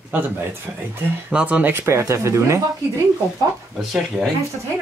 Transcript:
Laat hem bij het eten. Laten we een expert even doen, hè? Een bakje drinken op, pap. Wat zeg jij? Hij heeft dat hele